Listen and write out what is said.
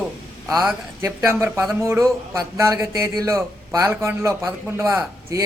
September 13, 14 తేదీలో పాలకొండలో 11వ.